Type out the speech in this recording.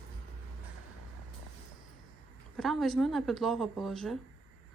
Прям візьми на підлогу, положи.